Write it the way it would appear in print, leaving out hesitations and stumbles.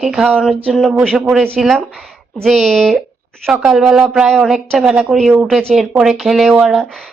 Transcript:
খাওয়ানোর জন্য বসে পড়েছিলাম যে সকালবেলা প্রায় অনেকটা বেলা করিয়ে উঠেছে, এরপরে খেলেও আর।